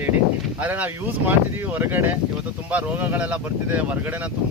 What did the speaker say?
ಹೇಳಿ. ಆದರೆ ನಾವು ಯೂಸ್ ಮಾಡ್ತಿದೀವಿ ಹೊರಗಡೆ. ಇವತ್ತು ತುಂಬ ರೋಗಗಳೆಲ್ಲ ಬರ್ತಿದೆ ಹೊರಗಡೆ. ನಾನು ತುಂಬ.